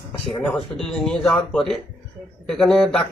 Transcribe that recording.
সেখানে হসপিটালে নিয়ে যাওয়ার পরে সেখানে।